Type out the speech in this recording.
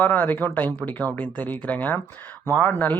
வாரம் வரைக்கும் டைம் பிடிக்கும் அப்படின்னு தெரிவிக்கிறாங்க. மாடு நல்ல.